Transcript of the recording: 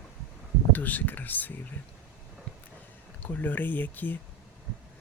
Дуже красиве. Кольори які.